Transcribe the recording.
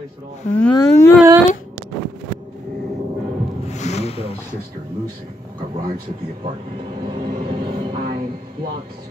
Mirabelle's sister, Lucy, arrives at the apartment. I walked.